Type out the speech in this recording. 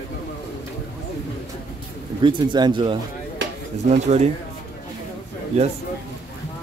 Greetings, Angela. Is lunch ready? Yes?